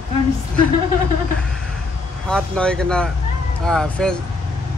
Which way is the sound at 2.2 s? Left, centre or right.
Centre.